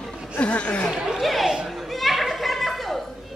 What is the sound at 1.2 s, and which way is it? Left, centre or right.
Chatter, centre.